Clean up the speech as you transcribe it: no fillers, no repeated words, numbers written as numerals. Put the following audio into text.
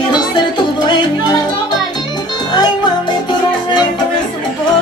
Quiero ser tu dueño. Ay, mami, tu Romeo es un poco.